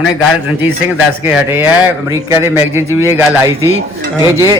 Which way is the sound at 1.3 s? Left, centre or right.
Centre.